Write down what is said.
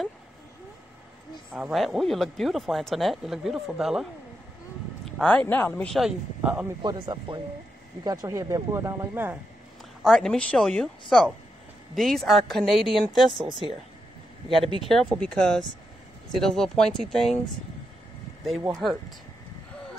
All right. Oh, you look beautiful, Antoinette. You look beautiful, Bella. All right, now let me show you. Let me pull this up for you. You got your headband pulled down like mine. All right, let me show you. So these are Canadian thistles here. You got to be careful because see those little pointy things? They will hurt.